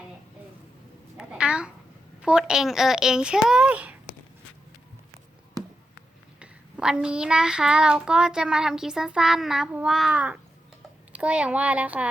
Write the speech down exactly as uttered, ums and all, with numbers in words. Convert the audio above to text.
เอ้า พูดเองเออเองเฉย วันนี้นะคะเราก็จะมาทำคลิปสั้นๆนะ เพราะว่า ก็อย่างว่าแล้วค่ะ